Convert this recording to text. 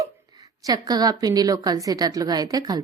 చక్కగా పిండిలో కలిసేటట్లుగా అయితే.